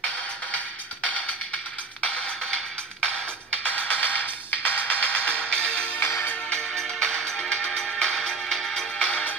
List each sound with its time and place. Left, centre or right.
2.0 s music: left
3.6 s music: left
5.9 s music: left
6.7 s music: centre
8.7 s music: centre